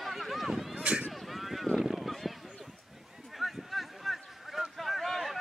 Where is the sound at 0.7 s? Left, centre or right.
Right.